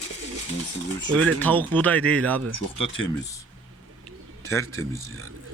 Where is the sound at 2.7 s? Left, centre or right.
Centre.